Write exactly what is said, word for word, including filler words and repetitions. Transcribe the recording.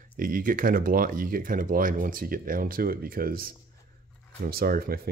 You get kind of blind. You get kind of blind once you get down to it because, and I'm sorry if my